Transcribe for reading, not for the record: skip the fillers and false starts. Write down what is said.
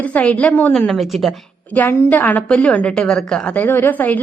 ഒരു സൈഡിൽ 3 എണ്ണം വെച്ചിട്ട് 2 അണപ്പല്ലും ഉണ്ട് കേട്ടോ ഇവർക്ക്. അതായത് ഓരോ സൈഡിൽ.